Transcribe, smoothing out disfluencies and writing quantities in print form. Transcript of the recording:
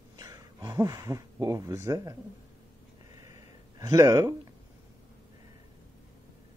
What was that? Hello?